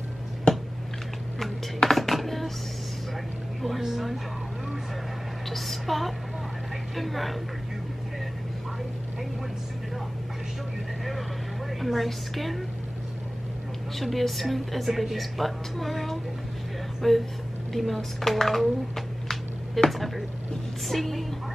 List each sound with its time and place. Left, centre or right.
0.5 s a sound: left
1.4 s music: centre
3.8 s speech: centre
5.5 s a sound: centre
7.0 s speech: centre
11.8 s speech: centre
13.9 s speech: centre
18.2 s a sound: centre
19.9 s speech: centre